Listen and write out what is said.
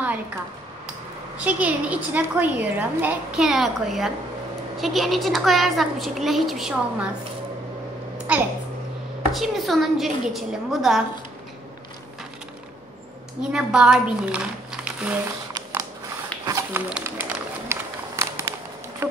Harika. Şekerini içine koyuyorum ve kenara koyuyorum. Şekerini içine koyarsak bu şekilde hiçbir şey olmaz. Evet. Şimdi sonuncuya geçelim. Bu da yine Barbie'nin bir şeyi böyle. Çok